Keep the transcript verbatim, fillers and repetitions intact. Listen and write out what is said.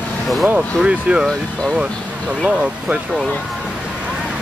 A lot of tourists here, uh, this hour. A lot of side shop also.